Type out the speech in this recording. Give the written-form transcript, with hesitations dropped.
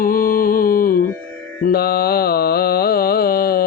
না।